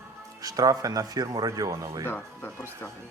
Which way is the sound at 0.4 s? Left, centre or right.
Right.